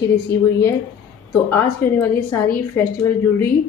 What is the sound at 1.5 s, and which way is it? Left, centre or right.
Speech, centre.